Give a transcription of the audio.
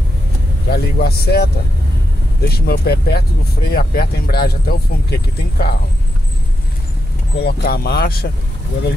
Já ligo a seta, deixo meu pé perto do freio, aperto a embreagem até o fundo, porque aqui tem carro. Vou colocar a marcha. Agora.